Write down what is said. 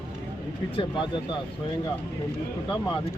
ఇప్పించే బాధ్యత స్వయంగా మేము తీసుకుంటాం. మా అధికారులు.